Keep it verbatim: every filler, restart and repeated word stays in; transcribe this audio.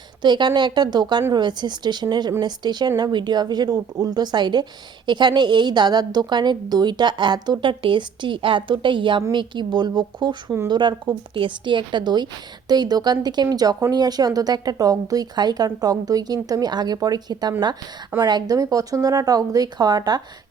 তো এখানে একটা দোকান রয়েছে স্টেশনের, মানে স্টেশন না, বিডিও অফিসের উল্টো সাইডে। এখানে এই দাদার দোকানের দইটা এতটা টেস্টি, এতটা ইয়াম্মি, কি বলবো, খুব সুন্দর আর খুব টেস্টি একটা দই। তো এই দোকান থেকে আমি যখনই আসি অন্তত একটা টক দই খাই, কারণ টক দই কিন্তু আমি আগে পরে খেতাম না, আমার একদমই পছন্দ না টক দই খাওয়াটা।